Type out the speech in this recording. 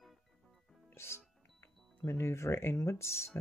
Just maneuver it inwards.